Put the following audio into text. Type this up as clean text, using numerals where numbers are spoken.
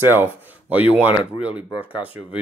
Or you want to really broadcast your video.